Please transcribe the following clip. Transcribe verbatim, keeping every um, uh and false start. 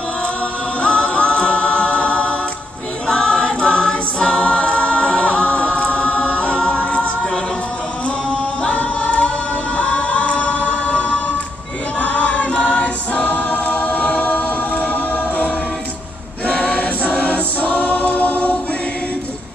Mama, be by my side. Mama, be by my side. There's a soul wind.